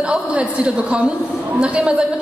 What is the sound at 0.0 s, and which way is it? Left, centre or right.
A woman's voice, centre.